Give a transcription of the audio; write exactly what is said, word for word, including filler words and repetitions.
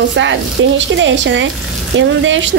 Sabe? Tem gente que deixa, né? Eu não deixo.